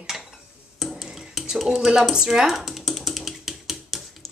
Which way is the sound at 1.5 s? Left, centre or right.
Centre.